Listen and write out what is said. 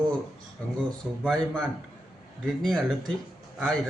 સંઘો શોભાયમાન રીતની અલગથી આ.